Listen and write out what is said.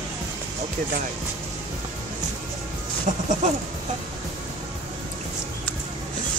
Okay, bye.